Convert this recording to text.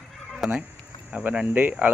ആണ്. അപ്പോൾ രണ്ട് ആൾ.